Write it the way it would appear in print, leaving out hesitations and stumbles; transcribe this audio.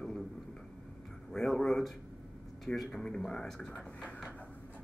Railroads, tears are coming to my eyes because I.